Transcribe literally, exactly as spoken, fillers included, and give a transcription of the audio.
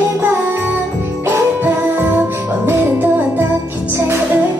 밤, 이 밤 오늘은 또 어떻게 채울.